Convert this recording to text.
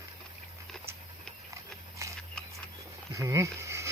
อื้อหือ